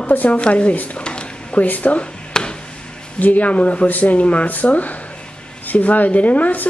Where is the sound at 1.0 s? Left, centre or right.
Left.